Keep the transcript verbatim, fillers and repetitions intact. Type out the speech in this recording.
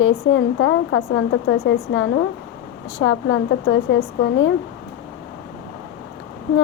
చేసి అంతా కసువంతా తోసేసినాను. షాప్లో అంతా తోసేసుకొని.